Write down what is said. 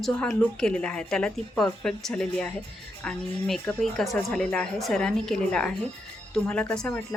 जो हा लुक केलेला आहे त्याला ती परफेक्ट झालेली आहे आणि मेकअपही कसा झालेला आहे, सरांनी केलेला आहे. तुम्हाला कसा वाटला?